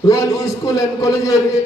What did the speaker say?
Royal school and কলেজের।